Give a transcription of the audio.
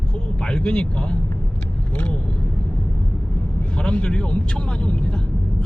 맑으니까 뭐 사람들이 엄청 많이 옵니다.